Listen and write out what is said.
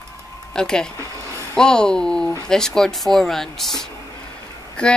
Okay. Whoa, they scored 4 runs. Great.